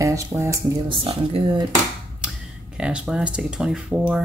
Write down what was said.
Cash Blast can give us something good. Cash Blast, ticket 24.